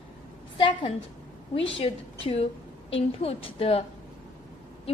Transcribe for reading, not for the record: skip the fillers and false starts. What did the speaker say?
Second, we should to input the